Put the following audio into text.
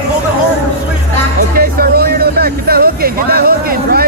Okay, start rolling her to the back. Get that hook in. Get that hook in. Drive.